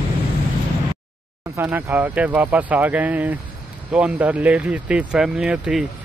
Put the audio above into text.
खाना खा के वापस आ गए हैं। तो अंदर लेडीज थी, फैमिली थी।